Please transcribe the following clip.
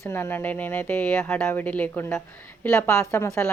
నేనైతే ఏ హడావిడి లేకుండా. ఇలా పాస్తా మసాలా.